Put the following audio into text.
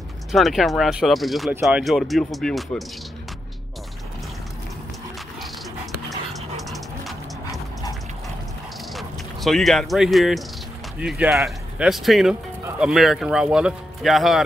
Turn the camera around, shut up, and just let y'all enjoy the beautiful, beautiful footage. So you got right here, you got, that's Tina, American Rottweiler. Got her out.